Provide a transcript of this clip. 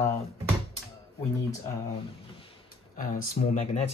We need a small magnetic.